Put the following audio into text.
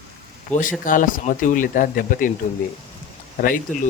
పోషకాల సమతుల్యత దెబ్బతింటుంది. రైతులు.